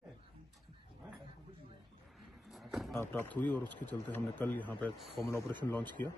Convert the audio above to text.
प्राप्त हुई और उसके चलते हमने कल यहाँ पे formal operation launch किया।